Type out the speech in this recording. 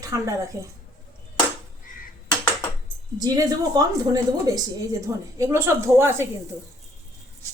ঠান্ডা রাখে। জিরে দেবো কম, ধনে দেবো বেশি। এই যে ধনে, এগুলো সব ধোয়া আছে কিন্তু।